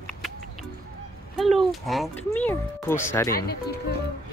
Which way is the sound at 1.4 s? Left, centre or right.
Centre.